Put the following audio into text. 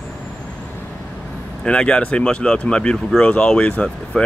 And I gotta say much love to my beautiful girls always, forever.